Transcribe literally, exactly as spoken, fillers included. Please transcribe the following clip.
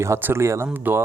Hatırlayalım. Doğal.